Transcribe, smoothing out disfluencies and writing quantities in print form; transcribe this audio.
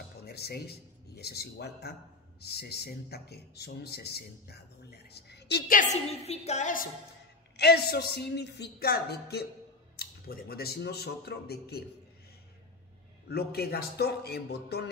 A poner 6 y eso es igual a 60, ¿qué? Son 60 dólares. ¿Y qué significa eso? Eso significa de que podemos decir nosotros de que lo que gastó en botones.